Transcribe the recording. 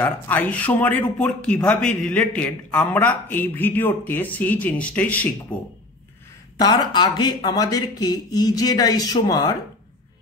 আইসোমারের উপর কিভাবে রিলেটেড, আমরা এই ভিডিওতে সেই জিনিসটাই শিখব। তার আগে আমাদেরকে ইজেড আইসোমার।